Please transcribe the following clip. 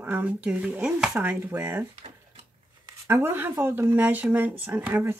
Do the inside with. I will have all the measurements and everything.